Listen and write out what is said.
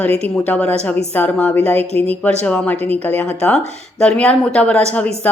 ઘરેથી મોટા વરાછા વિસ્તારમાં આવેલા એક ક્લિનિક પર જવા માટે નીકળ્યા હતા. દરમિયાન મોટા વરાછા વિસ્તાર